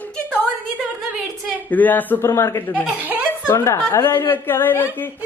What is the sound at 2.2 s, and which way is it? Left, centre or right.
A woman's voice, left.